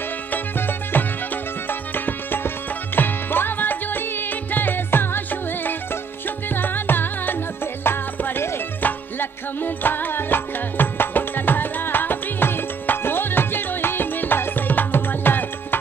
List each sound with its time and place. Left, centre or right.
0.3 s music: left